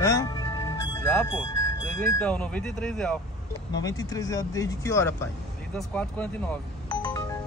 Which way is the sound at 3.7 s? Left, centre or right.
Centre.